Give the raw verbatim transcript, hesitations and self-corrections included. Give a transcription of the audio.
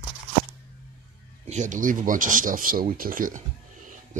He had to leave a bunch of stuff, so we took it.